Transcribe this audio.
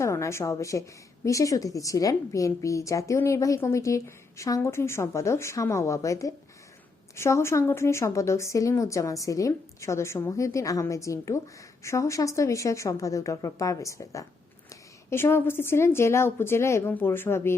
সঞ্চালনায় সমাবেশে বিশেষ অতিথি ছিলেন বিএনপি জাতীয় নির্বাহী কমিটির সাংগঠনিক সম্পাদক শামা ওবায়েদ, সহ সাংগঠনিক সম্পাদক সেলিমুজ্জামান সেলিম, সদস্য মহিউদ্দিন আহমেদ জিন্টু, সহ স্বাস্থ্য বিষয়ক সম্পাদক ডক্টর পারভেজ রেজা। এ সময় উপস্থিত ছিলেন জেলা, উপজেলা এবং পৌরসভা।